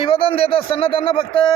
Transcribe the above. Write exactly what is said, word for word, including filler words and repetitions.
निवेदन देत असताना त्यांना फक्त.